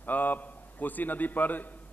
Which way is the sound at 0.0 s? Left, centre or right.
Left.